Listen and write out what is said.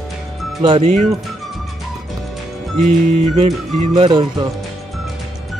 Clarinho e laranja, ó.